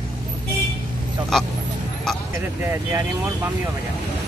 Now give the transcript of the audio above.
এটা লিয়ানি মোড়, বামনিয়া বাজার।